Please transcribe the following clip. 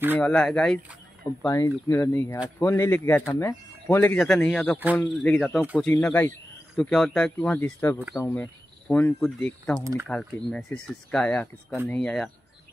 रुकने वाला है गाइस, और पानी रुकने वाला नहीं है। आज फ़ोन नहीं लेके गया था मैं, फ़ोन लेके जाता नहीं। अगर फ़ोन लेके जाता हूँ कोचिंग ना गाइस तो क्या होता है कि वहाँ डिस्टर्ब होता हूँ मैं, फ़ोन को देखता हूँ निकाल के, मैसेज किसका आया किसका नहीं आया।